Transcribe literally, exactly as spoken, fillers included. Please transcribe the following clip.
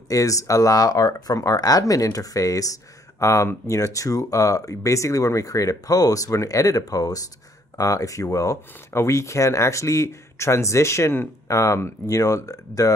Is allow our, from our admin interface, um, you know, to uh, basically when we create a post, when we edit a post, uh, if you will, uh, we can actually transition, um, you know, the